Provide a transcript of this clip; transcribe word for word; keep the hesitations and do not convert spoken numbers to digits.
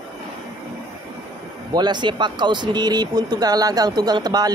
Bola sepak kau sendiri pun tunggang langgang tunggang terbalik.